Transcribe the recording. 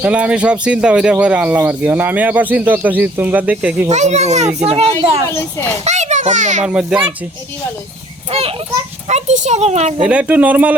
তাহলে আমি সব চিন্তা হইতে পরে আনলাম আর কি। মানে আমি আবার চিন্তা করতেছি তোমরা দেখে কি পছন্দ হয় কিনা, কম দামের মধ্যে আনছি। এটা একটু নর্মাল।